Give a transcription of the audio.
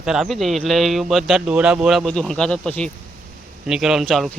આપી દઈએ એટલે એ બધા ડોળા બોળા બધું હંકાતા પછી નીકળવાનું ચાલુ થઈ.